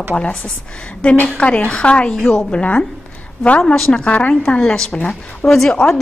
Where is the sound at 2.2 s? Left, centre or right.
Centre.